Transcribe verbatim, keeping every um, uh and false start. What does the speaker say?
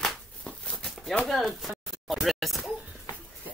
You're gonna risk.